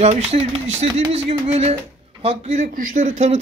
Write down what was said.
Ya işte istediğimiz gibi böyle hakkıyla kuşları tanıt.